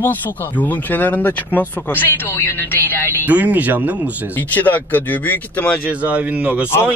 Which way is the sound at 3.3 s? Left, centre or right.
Centre.